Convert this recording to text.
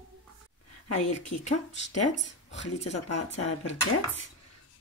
ها هي الكيكه وجدات وخليتها تا بردات.